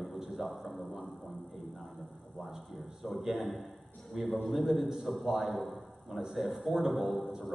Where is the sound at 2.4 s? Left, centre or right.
Centre.